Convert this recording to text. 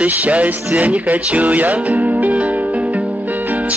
Счастья не хочу я.